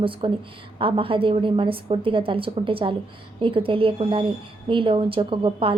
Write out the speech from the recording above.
మూసుకొని ఆ మహాదేవుడిని మనస్ఫూర్తిగా తలుచుకుంటే చాలు, మీకు తెలియకుండానే మీలో ఉంచి ఒక గొప్ప.